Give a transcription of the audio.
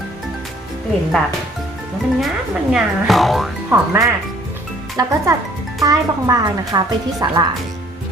กลิ่นแบบ มันงามมันงาม หอมมาก แล้วก็จะป้ายบางๆนะคะ ไปที่สาหร่าย